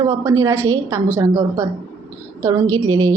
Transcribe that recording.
सर्व पनीर असे तांबूस रंगावर तळून घेतलेले.